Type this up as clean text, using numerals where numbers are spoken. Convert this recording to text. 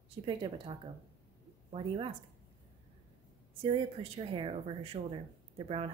She picked up a taco. Why do you ask? Celia pushed her hair over her shoulder, the brown